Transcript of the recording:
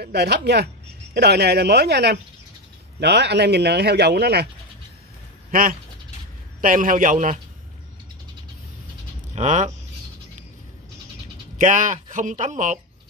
Đời thấp nha. Cái đời này là mới nha anh em. Đó, anh em nhìn heo dầu của nó nè ha, tem heo dầu nè. Đó, K081.